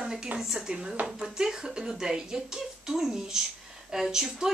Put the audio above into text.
Ініціативної групи тих людей, які в ту ніч чи в той